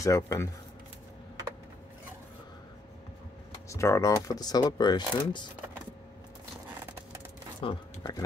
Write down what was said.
Open. Start off with the celebrations. Huh, if I can.